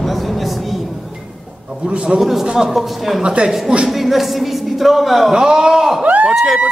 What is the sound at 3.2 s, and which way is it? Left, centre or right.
Speech, right.